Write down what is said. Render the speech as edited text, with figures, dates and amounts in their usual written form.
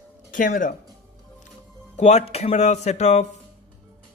Camera, quad camera setup.